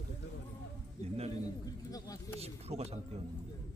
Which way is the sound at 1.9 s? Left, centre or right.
Centre.